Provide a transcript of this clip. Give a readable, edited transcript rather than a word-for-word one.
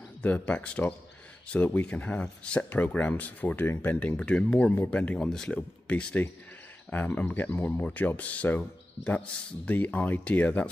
The backstop so that we can have set programs for doing bending. We're doing more and more bending on this little beastie, and we're getting more and more jobs. So that's the idea.